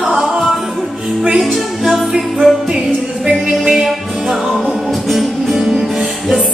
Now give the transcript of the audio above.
Heart, reaching the fever pitch is bringing me up down. The